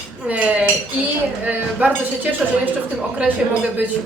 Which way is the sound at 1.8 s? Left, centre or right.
Right.